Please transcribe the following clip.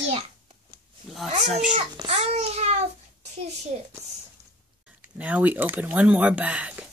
Yeah. Lots of shoes. I only have 2 shoes. Now we open one more bag.